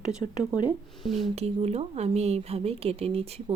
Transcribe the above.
ছোট্ট করে নিমকিগুলো আমি এইভাবেই কেটে নিচ্ছি।